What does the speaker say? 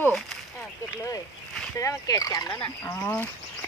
เก็บเลยแต่ว่ามันแก่จัดแล้วน่ะ อ๋อ